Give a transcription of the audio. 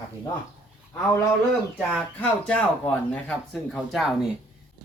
ครับนี่เนาะเอาเราเริ่มจากข้าวเจ้าก่อนนะครับ ซึ่งข้าวเจ้านี่